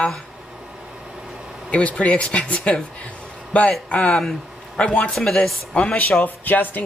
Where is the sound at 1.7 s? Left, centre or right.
Left.